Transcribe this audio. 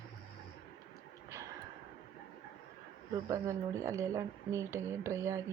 ರುಬ್ಬಾದ್ಮೇಲೆ ನೋಡಿ, ಅಲ್ಲೆಲ್ಲ ನೀಟಾಗಿ ಡ್ರೈ ಆಗಿ.